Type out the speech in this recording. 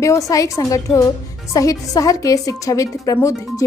व्यावसायिक संगठनों सहित शहर के शिक्षाविद प्रमुख।